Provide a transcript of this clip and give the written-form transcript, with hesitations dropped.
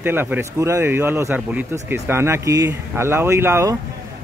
La frescura debido a los arbolitos que están aquí al lado y lado.